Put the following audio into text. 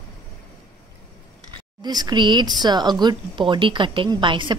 This creates a good body cutting, bicep.